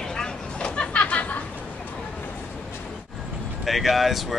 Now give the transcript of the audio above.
Hey guys, we're